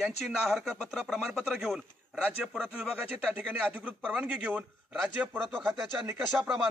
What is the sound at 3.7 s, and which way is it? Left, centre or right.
Speech, right.